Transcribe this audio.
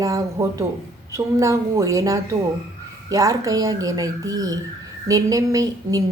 ಹೋತು, ಸುಮ್ನಾಗು ಏನಾತು, ಯಾರ ಕೈಯಾಗ ಏನೈತಿ? ನಿನ್ನೆಮ್ಮೆ.